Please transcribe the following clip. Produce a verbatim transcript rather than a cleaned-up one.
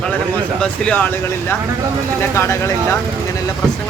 വളരെ മോശം. ബസ്സിൽ ആളുകളില്ല, പിന്നെ കടകളില്ല, ഇങ്ങനെയുള്ള പ്രശ്നങ്ങൾ.